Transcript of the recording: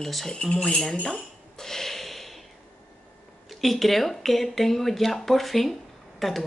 Soy muy lenta. Y creo que tengo ya por fin tatuado.